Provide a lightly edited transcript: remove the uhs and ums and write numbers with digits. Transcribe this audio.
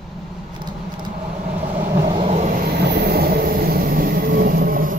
(no speech)